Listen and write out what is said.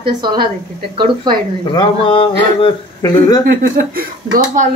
சொல்லாத கிட்ட கடுப்பாயிடுவேன். ராமா என்னது? கோபால்.